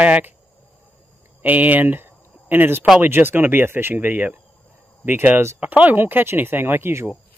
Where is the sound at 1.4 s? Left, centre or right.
Right.